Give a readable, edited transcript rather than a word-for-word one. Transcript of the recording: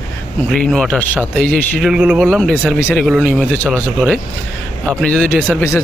Green water 7। এই যে শিডিউলগুলো বললাম ডে সার্ভিসের, এগুলো নিয়মিত চলাচল করে। আপনি যদি ডে সার্ভিসে